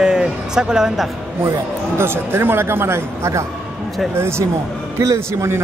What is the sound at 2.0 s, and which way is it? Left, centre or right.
Speech, right.